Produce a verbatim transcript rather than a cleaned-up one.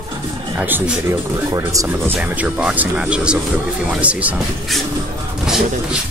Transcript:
I actually video recorded some of those amateur boxing matches over if you want to see some.